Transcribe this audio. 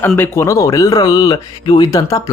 ಅನ್ಬೇಕು ಅನ್ನೋದು ಅವರೆಲ್ಲರಲ್ಲಿ ಇದ್ದಂಥ.